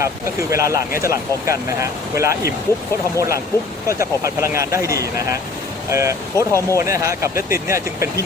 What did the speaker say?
ก็คือเวลาหลั่งเนี่ยจะหลั่งพร้อมกันนะฮะเวลาอิ่มปุ๊บ growth hormone หลั่งปุ๊บก็จะเผาผลาญพลังงานได้ดีนะฮะ growth hormone เนี่ยฮะกับเลปตินเนี่ยจึงเป็นพี่